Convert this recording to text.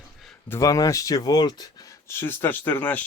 12 V, 314.